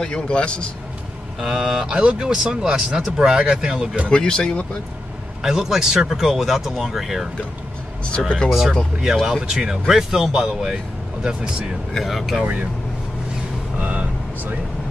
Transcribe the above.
You in glasses? I look good with sunglasses. Not to brag, I think I look good. Who do you say you look like? I look like Serpico without the longer hair. Go. Serpico without the... Yeah, well, Al Pacino. Great film, by the way. I'll definitely see it. Yeah, okay. If I were you. So, yeah.